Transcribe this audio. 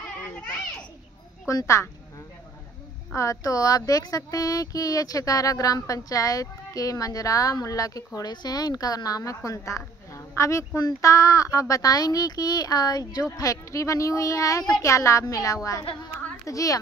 कुंता। तो आप देख सकते हैं कि ये छकहरा ग्राम पंचायत के मंजरा मुल्ला के खोड़े से हैं। इनका नाम है कुंता। अब ये कुंता आप बताएंगी कि जो फैक्ट्री बनी हुई है तो क्या लाभ मिला हुआ है। तो जी।